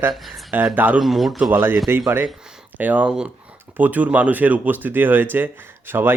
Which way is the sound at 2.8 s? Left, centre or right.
Right.